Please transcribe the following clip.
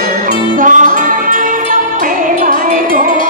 Xõa mái tóc mây bay.